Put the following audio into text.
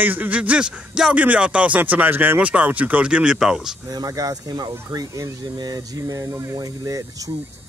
Just y'all give me y'all thoughts on tonight's game. We'll start with you, Coach. Give me your thoughts. Man, my guys came out with great energy, man. G-Man number one, he led the troops.